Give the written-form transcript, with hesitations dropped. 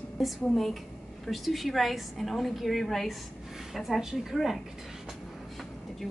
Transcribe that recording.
This will make for sushi rice and onigiri rice that's actually correct. Did you